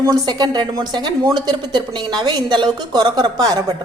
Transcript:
3 second 2-3 second 3 திருப்பு திருப்புனீங்கன்னாவே இந்த அளவுக்கு கொர கொரப்பாக அரைப்பட்டுரும்.